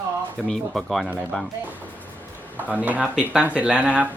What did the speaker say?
จะมีอุปกรณ์อะไรบ้าง ตอนนี้ครับติดตั้งเสร็จแล้วนะครับ